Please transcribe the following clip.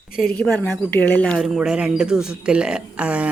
ശരിക്കും പറഞ്ഞാൽ കുട്ടികളെല്ലാവരും കൂടെ 2 ദിവസത്തിൽ.